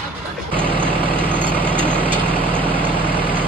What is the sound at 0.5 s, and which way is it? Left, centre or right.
Vehicle, centre.